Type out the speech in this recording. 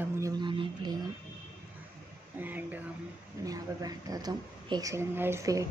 मुझे बनाना ही पड़ेगा। एंड मैं यहाँ पे बैठ जाता हूँ, एक second guys, wait.